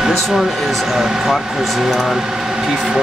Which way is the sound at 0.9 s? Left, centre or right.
Centre.